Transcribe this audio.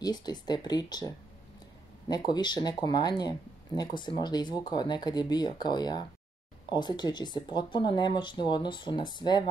Isto iz te priče, neko više, neko manje, neko se možda izvukao, nekad je bio kao ja, osećajući se potpuno nemoćno u odnosu na sve.